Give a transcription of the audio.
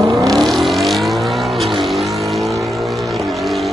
(no speech)